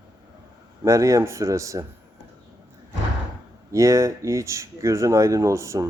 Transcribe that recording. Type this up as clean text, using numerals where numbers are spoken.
Meryem Suresi. Ye, iç, gözün aydın olsun.